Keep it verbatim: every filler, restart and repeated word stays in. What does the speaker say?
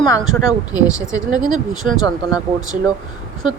মাংসটা উঠে এসেছে, এজন্য কিন্তু ভীষণ যন্ত্রণা করছিল। সত্যি।